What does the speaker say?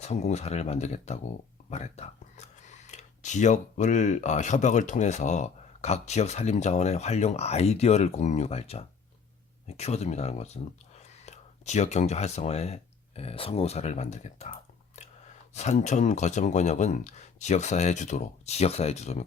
성공 사례를 만들겠다고 말했다. 지역을 협약을 통해서 각 지역 산림자원의 활용 아이디어를 공유 발전. 키워드입니다는 것은 지역 경제 활성화에 성공 사례를 만들겠다. 산촌 거점 권역은 지역사회 주도로, 지역사회 주도.